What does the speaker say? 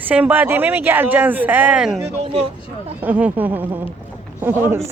Sen bademe mi geleceksin sen?